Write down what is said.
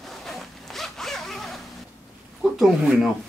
Ficou tão ruim não.